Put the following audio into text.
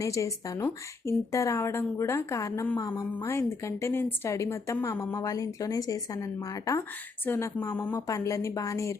చేస్తాను. ఇంత రావడం కూడా కారణం మా అమ్మమ్మ. ఎందుకంటే నేను స్టడీ మొత్తం మా అమ్మమ్మ వాళ్ళ ఇంట్లోనే చేశాను అనమాట. సో నాకు మా అమ్మమ్మ పనులన్నీ బాగా.